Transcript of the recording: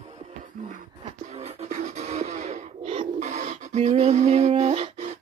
Mirror, mirror.